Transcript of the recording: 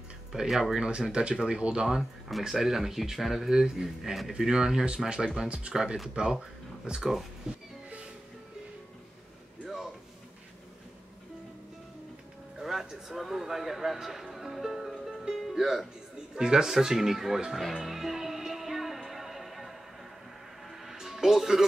But yeah, we're gonna listen to Dutchavelli, Hold On. I'm excited. I'm a huge fan of his. And if you're new on here, smash like button, subscribe, hit the bell. Let's go. Yo. Ratchet, so I move and get ratchet. Yeah. He's got such a unique voice, man. Boss to the